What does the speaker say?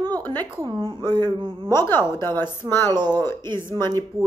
Neko mogao da vas malo izmanipulira.